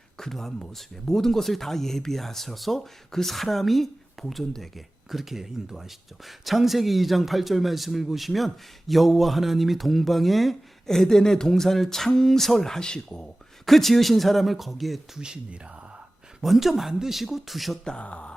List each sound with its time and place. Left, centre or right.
0.2 s speech: centre
13.7 s speech: centre
16.4 s speech: centre
17.8 s speech: left